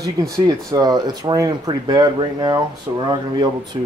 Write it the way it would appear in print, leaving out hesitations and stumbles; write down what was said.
As you can see, it's raining pretty bad right now, so we're not going to be able to